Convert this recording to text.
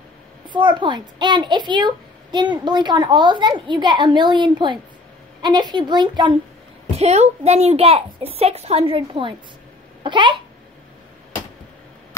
4 points. And if you didn't blink on all of them, you get 1,000,000 points. And if you blinked on 2, then you get 600 points. Okay?